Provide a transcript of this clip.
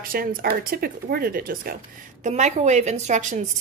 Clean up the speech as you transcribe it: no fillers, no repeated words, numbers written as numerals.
Instructions are typically, where did it just go? The microwave instructions